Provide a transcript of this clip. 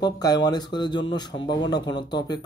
Of chi one স্কোয়ারের জন্য সম্ভাবনা ঘনত্ব অপেক্ষক।